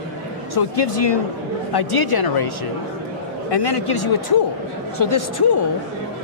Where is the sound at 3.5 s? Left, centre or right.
Left.